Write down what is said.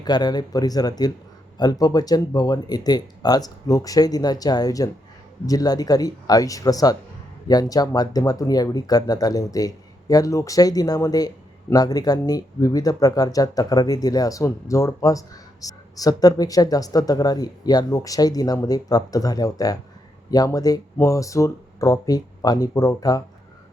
कार्यालय परिसरातील अल्पबचत भवन येथे आज लोकशाही दिनाचे आयोजन जिल्हाधिकारी आयुष प्रसाद यांच्या माध्यमातून यावेळी करण्यात आले होते. या लोकशाही दिनामध्ये नागरिकांनी विविध प्रकारच्या तक्रारी दिल्या असून जवळपास 70पेक्षा जास्त तक्रारी या लोकशाही दिनामध्ये प्राप्त झाल्या होत्या. यामध्ये महसूल, ट्रॉफिक, पाणीपुरवठा.